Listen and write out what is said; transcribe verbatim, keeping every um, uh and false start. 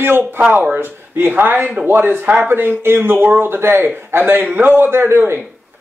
Real powers behind what is happening in the world today, and they know what they're doing.